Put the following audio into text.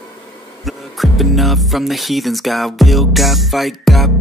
Creeping up from the heathens, got will, got fight, got.